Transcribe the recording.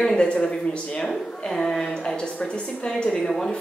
In the Tel Aviv Museum, and I just participated in a wonderful